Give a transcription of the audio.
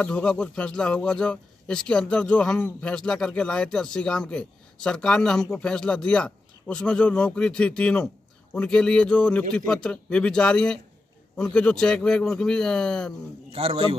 होगा, कुछ फैसला होगा। जो इसके अंदर जो हम फैसला करके लाए थे 80 गांव के, सरकार ने हमको फैसला दिया, उसमें जो नौकरी थी तीनों, उनके लिए जो नियुक्ति पत्र वे भी जारी हैं, उनके जो चेक वेक उनकी भी कार्रवाई।